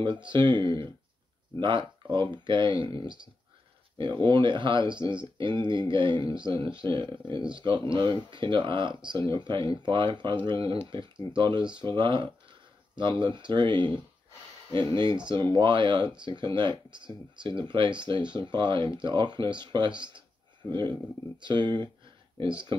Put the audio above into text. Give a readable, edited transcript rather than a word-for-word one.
Number 2, lack of games. All it has is indie games and shit. It's got no killer apps and you're paying $550 for that. Number 3, it needs a wire to connect to the PlayStation 5. The Oculus Quest 2 is